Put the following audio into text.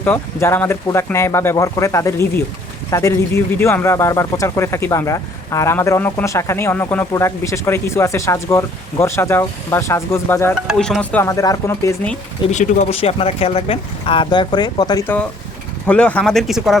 যারা আমাদের প্রোডাক্ট নেয় বা ব্যবহার করে তাদের রিভিউ ভিডিও আমরা বারবার প্রচার করে থাকি বা আমরা। আর আমাদের অন্য কোনো শাখা নেই, অন্য কোনো প্রোডাক্ট, বিশেষ করে কিছু আছে সাজঘর, ঘর সাজাও বা সাজগোজ বাজার, ওই সমস্ত আমাদের আর কোনো পেজ নেই। এই বিষয়টুকু অবশ্যই আপনারা খেয়াল রাখবেন। আর দয়া করে প্রতারিত হলেও আমাদের কিছু করার।